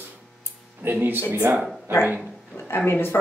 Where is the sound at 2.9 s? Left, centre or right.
Left.